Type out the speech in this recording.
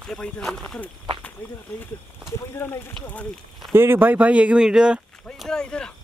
ये भाई इधर आ, पत्थर भाई इधर आ, भाई इधर, ये भाई इधर आ, मैं इधर आ। नहीं भाई भाई एक मिनट इधर। भाई इधर आ, इधर आ।